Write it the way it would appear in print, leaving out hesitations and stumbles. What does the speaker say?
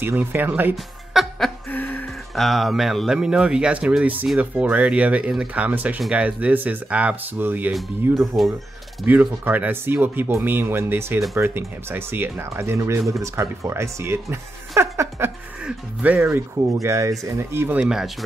Ceiling fan light. Man, let me know if you guys can really see the full rarity of it in the comment section, guys. This is absolutely a beautiful, beautiful card. And I see what people mean when they say the birthing hips. I see it now. I didn't really look at this card before. I see it. Very cool, guys, and evenly matched.